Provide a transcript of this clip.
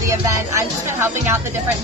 The event. I've just been helping out the different